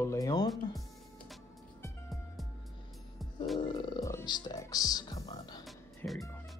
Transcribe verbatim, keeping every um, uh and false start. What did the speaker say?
Leon. Uh, all these stacks. Come on. Here we go.